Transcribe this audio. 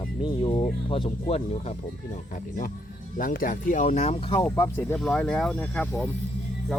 มีอยู่พอสมควรอยู่ครับผมพี่น้องครับเดี๋ยวเนาะหลังจากที่เอาน้ำเข้าปั๊บเสร็จเรียบร้อยแล้วนะครับผม เรา